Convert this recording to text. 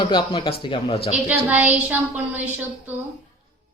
আপনার কাছ থেকে আমরা জানতে চাই। এটা ভাই সম্পূর্ণই সত্য।